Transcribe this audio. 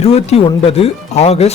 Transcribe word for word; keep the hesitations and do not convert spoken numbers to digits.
இருபத்தி ஒன்பது ஆகஸ்ட்.